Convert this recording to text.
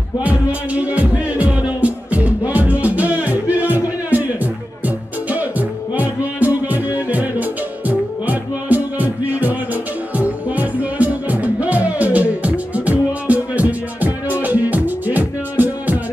Bad man buka see no no. Bad man, hey, be a fanya ile. Hey, bad man buka no no. Bad man buka see no no. Bad man buka, hey. Kutuwa muka dunia kanoti. Inna.